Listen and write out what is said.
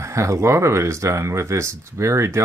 A lot of it is done with this very